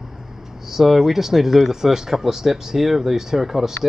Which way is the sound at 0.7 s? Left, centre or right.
Centre.